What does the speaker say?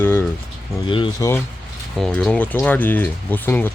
예를 들어서 이런 거 쪼가리 못 쓰는 것.